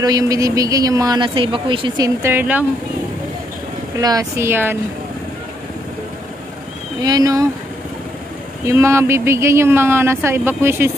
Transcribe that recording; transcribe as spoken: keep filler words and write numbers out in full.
Pero yung binibigyan, yung mga nasa evacuation center lang. Klase yan. Ayan o. Yung mga bibigyan, yung mga nasa evacuation.